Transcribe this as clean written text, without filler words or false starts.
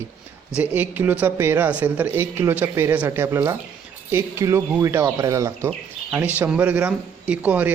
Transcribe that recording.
जे 1 किलोचा पेरा असेल तर 1 किलोच्या पेऱ्यासाठी आपल्याला 1 किलो भूविटा वापरायला लागतो आणि 100 ग्राम इकोहरी.